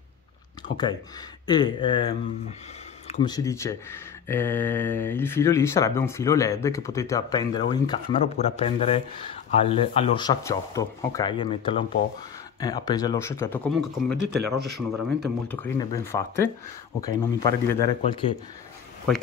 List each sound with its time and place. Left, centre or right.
0.6 s a sound: left
1.5 s speech: centre
15.4 s speech: centre